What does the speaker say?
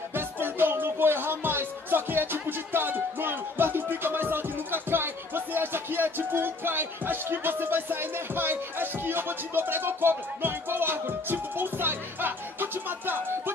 Peço perdão, não vou errar mais. Só que é tipo ditado, mano, nós duplica, mas algo que nunca cai. Você acha que é tipo um cai, acho que você vai sair, né, high. Acho que eu vou te dobrar igual cobra, não igual árvore, tipo bonsai. Ah, vou te matar, vou.